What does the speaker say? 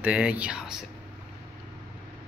हैं यहाँ से।